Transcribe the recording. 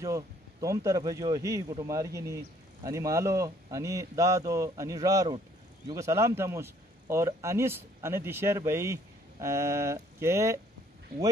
जो तुम तरफ जो ही गुटमार्गिनी अनि मालो अनि दादो अनि रारोट जुग सलाम थमुस और अनिस अने दिशर भाई के।